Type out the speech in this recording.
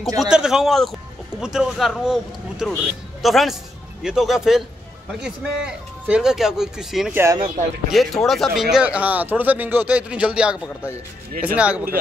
कबूतर दिखाऊंगा, कबूतरों का कारण वो कबूतर उड़ रहे हैं। तो फ्रेंड्स ये तो हो गया फेल। मतलब इसमें फेल का क्या कोई सीन क्या है मैं बता दूं। ये थोड़ा सा बिंगे, हाँ थोड़ा सा बिंगे होता है, इतनी जल्दी आग पकड़ता है ये, इसने आग पकड़ा।